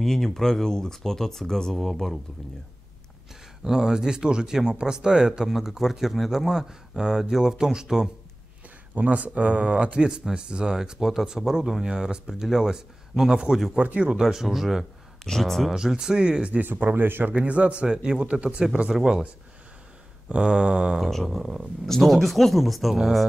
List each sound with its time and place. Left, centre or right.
0.0 s speech: centre
3.6 s speech: centre
8.9 s speech: right; by 13.6 s centre
13.7 s speech: right
14.2 s speech: centre
15.2 s speech: centre
15.7 s speech: centre
16.6 s speech: right
17.3 s speech: right
20.2 s speech: centre
21.0 s speech: centre